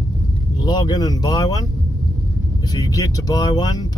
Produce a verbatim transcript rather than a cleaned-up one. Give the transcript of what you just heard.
Log in and buy one. If you get to buy one,